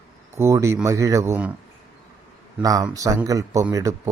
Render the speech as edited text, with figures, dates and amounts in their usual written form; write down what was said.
கூடி மகிழவும் நாம் சங்கல்பம் எடுப்போம்.